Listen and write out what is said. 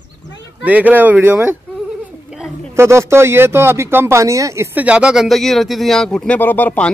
देख रहे हो वीडियो में। तो दोस्तों ये तो अभी कम पानी है, इससे ज्यादा गंदगी रहती थी यहाँ, घुटने बरोबर पानी।